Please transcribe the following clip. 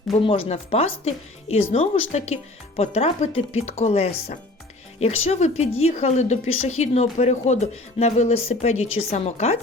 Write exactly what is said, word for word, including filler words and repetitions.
Бо можна впасти і знову ж таки потрапити під колеса. Якщо ви під'їхали до пішохідного переходу на велосипеді чи самокаті,